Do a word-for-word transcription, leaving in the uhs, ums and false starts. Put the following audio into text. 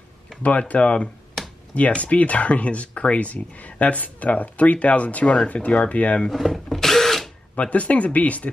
But um, yeah, speed thirty is crazy. That's uh, three thousand two hundred fifty R P M. But this thing's a beast.